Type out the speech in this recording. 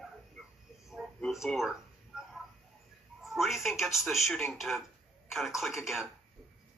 Move forward. What do you think gets the shooting to kind of click again?